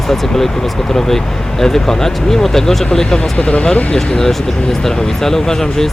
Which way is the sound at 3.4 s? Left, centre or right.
Left.